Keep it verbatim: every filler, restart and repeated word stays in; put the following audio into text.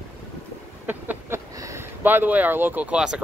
By the way, our local classic